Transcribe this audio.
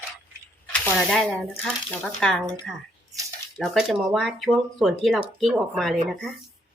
พอเราได้แล้วนะคะ เราก็กางเลยค่ะ เราก็จะมาวาดช่วงส่วนที่เรากิ้งออกมาเลยนะคะ